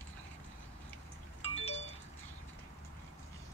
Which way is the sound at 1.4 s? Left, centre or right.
Centre.